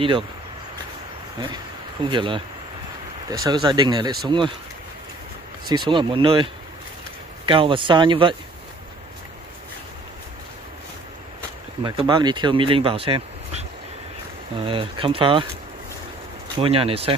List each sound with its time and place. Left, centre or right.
2.0 s speech: centre
5.7 s speech: centre
11.8 s speech: centre
16.5 s speech: right